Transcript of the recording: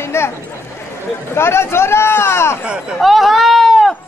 ने। अरे छोरा। ओहो।